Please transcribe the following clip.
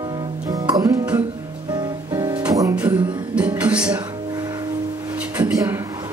Comme on peut, pour un peu de douceur, tu peux bien.